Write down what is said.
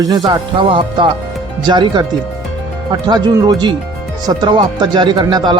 योजनेचा 18वा हप्ता जारी करतील. 18 जून रोजी 17वा हप्ता जारी करण्यात आला.